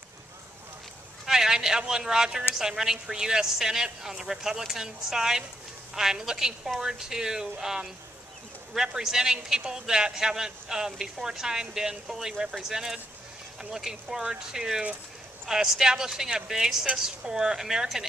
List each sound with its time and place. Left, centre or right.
1.2 s a man's voice: centre